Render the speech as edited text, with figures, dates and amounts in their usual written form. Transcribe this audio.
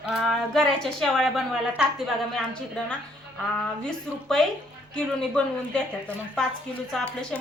गऱ्याच्या शेवाळ्या बनवायला टाकते बघा मी. आमच्या इकडं ना 20 रुपये किलोनी बनवून देतात. मग 5 किलोचं आपलं.